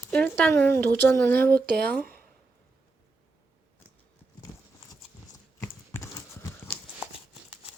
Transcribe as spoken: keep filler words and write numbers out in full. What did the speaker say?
일단은 도전을 해볼게요.